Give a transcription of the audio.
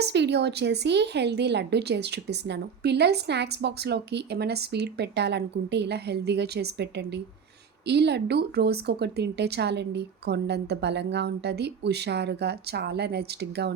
Video వచ్చేసి healthy laddu చేసి చూపిస్తున్నాను. పిల్లల స్నాక్స్ బాక్స్లోకి ఏమైనా స్వీట్ పెట్టాలనుకుంటే ఇలా హెల్దీగా చేసి పెట్టండి. ఈ లడ్డు రోజుకొకటి తింటే చాలండి, కొండంత బలంగా ఉంటుంది, హుషారుగా చాలా ఎనర్జెటిక్గా.